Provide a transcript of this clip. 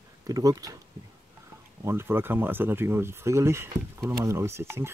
Gedrückt. Und vor der Kamera ist das natürlich immer ein bisschen frickelig. Sekunde mal sehen, ob ich es jetzt hinkriege.